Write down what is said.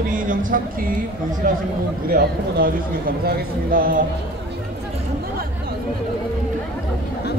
인형 차키 분실하신 분 무대 앞으로 나와주시면 감사하겠습니다.